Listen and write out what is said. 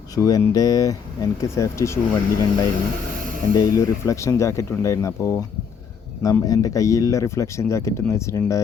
Shoe എനിക്ക് safety shoe വണ്ടിയിലുണ്ടായിരുന്നു. എന്റെ കയ്യിൽ റിഫ്ലക്ഷൻ ജാക്കറ്റ് ഉണ്ടായിരുന്നു. അപ്പോൾ എന്റെ കയ്യിലെ റിഫ്ലക്ഷൻ ജാക്കറ്റ് എന്ന് വെച്ചിട്ടുണ്ടെങ്കിൽ.